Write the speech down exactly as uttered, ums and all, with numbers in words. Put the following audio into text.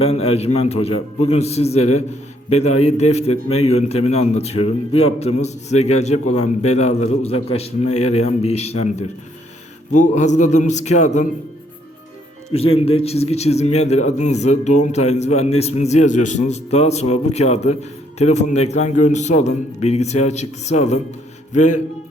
Ben Ercüment Hoca. Bugün sizlere belayı defnetme yöntemini anlatıyorum. Bu yaptığımız size gelecek olan belaları uzaklaştırmaya yarayan bir işlemdir. Bu hazırladığımız kağıdın üzerinde çizgi çizim yerleri adınızı, doğum tarihinizi ve anne isminizi yazıyorsunuz. Daha sonra bu kağıdı telefonun ekran görüntüsü alın, bilgisayar çıktısı alın ve